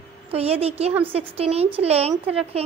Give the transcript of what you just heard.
तो ये देखिए हम 16 इंच लेंथ रखेंगे।